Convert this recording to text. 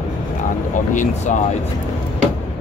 And on the inside,